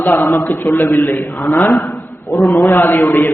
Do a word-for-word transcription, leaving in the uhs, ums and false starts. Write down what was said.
அல்லாஹ் நமக்கு சொல்லவில்லை. ஆனால் ஒரு நோயாளியுடைய